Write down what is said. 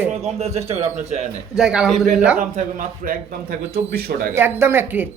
কম দেওয়ার চেষ্টা করি আপনার চ্যানেলে। যাক, আলহামদুলিল্লাহ। দাম থাকবে মাত্র একদম থাকবে 2400 টাকা। একদম এক রেট।